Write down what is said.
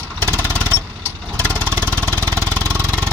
(no speech)